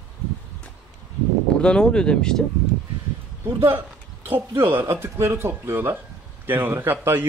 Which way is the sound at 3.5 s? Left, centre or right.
Right.